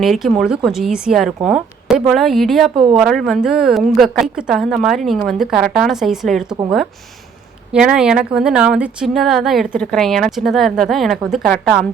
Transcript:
நெரிக்கும் பொழுது கொஞ்சம் ஈஸியாக இருக்கும். அதே போல் இடியாப்ப உரல் வந்து உங்கள் கைக்கு தகுந்த மாதிரி நீங்கள் வந்து கரெக்டான சைஸில் எடுத்துக்கோங்க. ஏன்னா எனக்கு வந்து நான் வந்து சின்னதாக தான் எடுத்துருக்கிறேன். எனக்கு சின்னதாக இருந்தால் தான் எனக்கு வந்து கரெக்டாக.